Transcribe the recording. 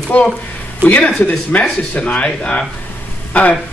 Before we get into this message tonight, I